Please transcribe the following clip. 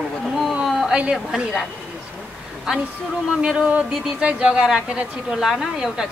म अहिले भनिराखेको छु। अनि सुरुमा मेरो दिदी चाहिँ जग्गा राखेर छिटो लान एउटा।